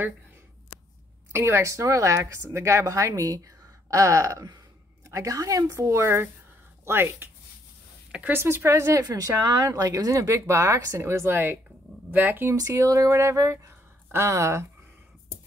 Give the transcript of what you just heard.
Anyway, Snorlax, the guy behind me, I got him for like a Christmas present from Sean. Like, it was in a big box and it was like vacuum sealed or whatever.